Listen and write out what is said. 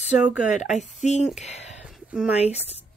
So good. I think my